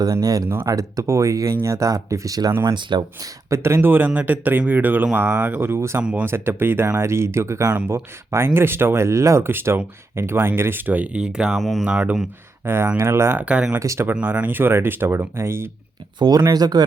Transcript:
തന്നെയായിരുന്നു. അടുത്ത് പോയി കഴിഞ്ഞാൽ അത് ആർട്ടിഫിഷ്യലാണെന്ന് മനസ്സിലാവും. അപ്പോൾ ഇത്രയും ദൂരം നിന്നിട്ട് ഇത്രയും വീടുകളും ആ ഒരു സംഭവം സെറ്റപ്പ് ചെയ്താണ് ആ രീതിയൊക്കെ കാണുമ്പോൾ ഭയങ്കര ഇഷ്ടമാവും, എല്ലാവർക്കും ഇഷ്ടമാവും. എനിക്ക് ഭയങ്കര ഇഷ്ടമായി. ഈ ഗ്രാമവും നാടും അങ്ങനെയുള്ള കാര്യങ്ങളൊക്കെ ഇഷ്ടപ്പെടുന്നവരാണെങ്കിൽ ഷുവറായിട്ട് ഇഷ്ടപ്പെടും. ഈ ഫോറിനേഴ്സൊക്കെ.